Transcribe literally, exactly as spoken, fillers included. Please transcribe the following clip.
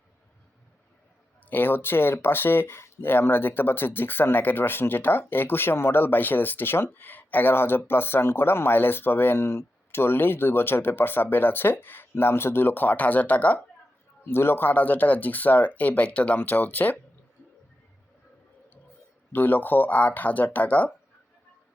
এ হচ্ছে এর পাশে আমরা দেখতে পাচ্ছি Gixxer naked version, যেটা একুশে মডেল, বাইশের রেজিস্ট্রেশন, এগারো হাজার প্লাস রান করা, মাইলেজ পাবেন চল্লিশ, দুই বছর পেপার আপডেট আছে। দাম হচ্ছে দুই লক্ষ আট হাজার টাকা। দুই লক্ষ আট হাজার টাকা জিক্সার এই বাইকটার দাম চা হচ্ছে দুই লক্ষ আট হাজার টাকা।